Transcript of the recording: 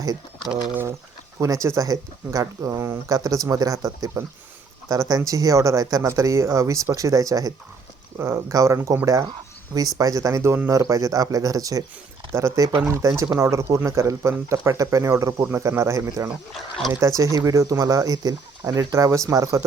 आहेत, पुण्याचेच आहेत, कात्रजमध्ये राहतात ते पण. तर त्यांची ही ऑर्डर आहे, त्यांना तरी 20 पक्षी द्यायचे आहेत. गावरान कोंबड्या 20 पाहिजेत आणि 2 नर पाहिजेत आपल्या घरचे. तर ते पण त्यांची पण ऑर्डर पूर्ण करेल, पण टप्प्याटप्प्याने ऑर्डर पूर्ण करणार आहे मित्रांनो. आणि त्याचेही व्हिडिओ तुम्हाला येतील आणि ट्रॅव्हल्समार्फत.